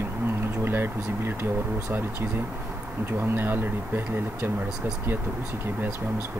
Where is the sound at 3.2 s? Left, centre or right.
Right.